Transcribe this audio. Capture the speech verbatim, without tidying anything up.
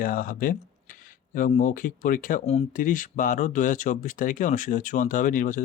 দেওয়া হবে এবং মৌখিক পরীক্ষা উনত্রিশ বারো দু হাজার চব্বিশ তারিখে অনুষ্ঠিত। চূড়ান্তভাবে নির্বাচিত।